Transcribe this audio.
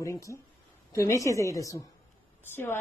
Wurinki? To me ce zai yi da su? Cewa.